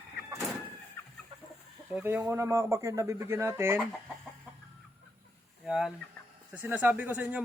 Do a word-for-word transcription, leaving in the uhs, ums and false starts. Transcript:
So ito yung una mga kabakyard na bibigyan natin. Yan. Sa sinasabi ko sa inyo.